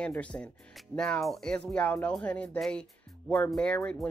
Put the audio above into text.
Anderson. Now, as we all know, honey, they were married when